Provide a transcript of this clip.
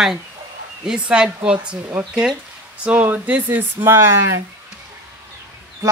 Inside bottle. Okay, so this is my.